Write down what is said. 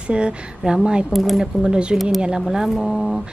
Ramai pengguna-pengguna Zhulian yang lama-lama.